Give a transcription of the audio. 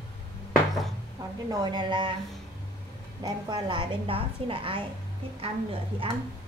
Còn cái nồi này là đem qua lại bên đó, xíu là ai thích ăn nữa thì ăn.